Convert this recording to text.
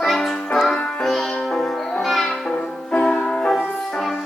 Ходила.